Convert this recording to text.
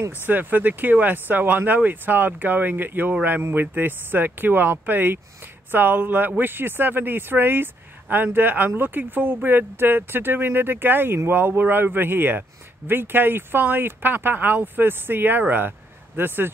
Thanks for the QSO. I know it's hard going at your end with this QRP, so I'll wish you 73s, and I'm looking forward to doing it again while we're over here. VK5 Papa Alpha Sierra. This is